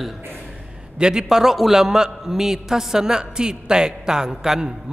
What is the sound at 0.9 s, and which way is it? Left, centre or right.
A man's voice, centre.